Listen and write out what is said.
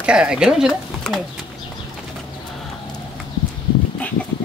É grande, né? É.